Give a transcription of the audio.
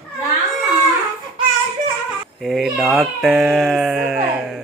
A doctor.